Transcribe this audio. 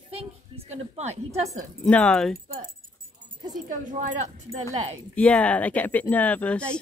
Think he's going to bite. He doesn't. No. But because he goes right up to their leg. Yeah, they get a bit nervous. They